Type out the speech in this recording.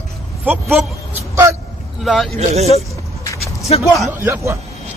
Faut pas là, c'est quoi? Il y a quoi?